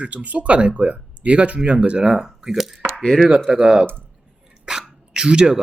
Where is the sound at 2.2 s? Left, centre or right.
Centre.